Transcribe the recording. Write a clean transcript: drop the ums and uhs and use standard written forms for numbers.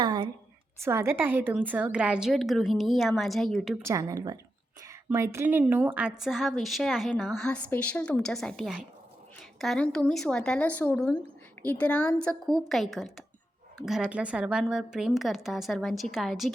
स्वागत आहे तुमचं ग्रॅज्युएट गृहिणी या माझ्या यूट्यूब चॅनलवर. मैत्रिणींनो, आजचा हा विषय आहे ना, हा स्पेशल तुमच्यासाठी आहे, कारण तुम्ही स्वतःला सोडून इतरांचं खूप काही करता, घरातल्या सर्वांवर प्रेम करता, सर्वांची काळजी.